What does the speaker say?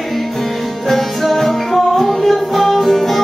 แต่เธอพร้อมจะฟัง